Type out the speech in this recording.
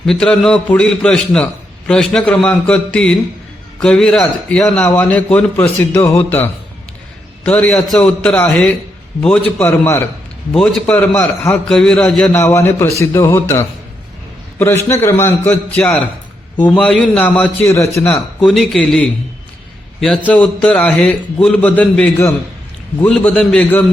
मित्रांनो, पुढील प्रश्न, प्रश्न क्रमांक 3, कविराज या नावाने कोण प्रसिद्ध होता? तर याचं उत्तर आहे भोज परमार. भोज परमार हा कविराज या नावाने प्रसिद्ध होता. प्रश्न क्रमांक 4, हुमायून नामाची रचना कोणी केली? याचं उत्तर आहे गुलबदन बेगम. गुलबदन बेगम.